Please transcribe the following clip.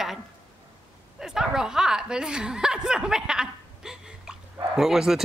Bad. It's not real hot, but it's not so bad. What was the